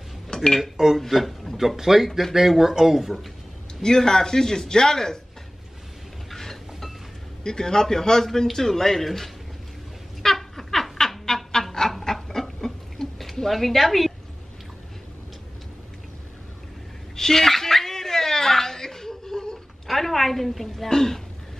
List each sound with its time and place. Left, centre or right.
0.3 s dishes: centre
0.6 s speech: centre
0.9 s speech: centre
1.8 s speech: centre
3.8 s a man's voice: centre
6.3 s clink: centre
7.4 s a man's voice: centre
10.2 s bird: centre
12.0 s a sound: centre
17.1 s chuckle: centre
19.9 s a sound: centre